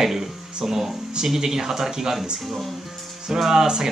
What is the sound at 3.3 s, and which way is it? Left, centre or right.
Speech, centre.